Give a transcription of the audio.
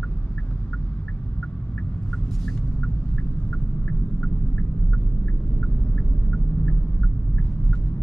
(no speech)